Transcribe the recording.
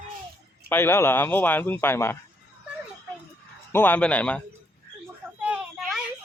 ไปอีกแล้วเหรอ เมื่อวานเพิ่งไปมา เมื่อวานไปไหนมา บุฟเฟ่แต่ว่า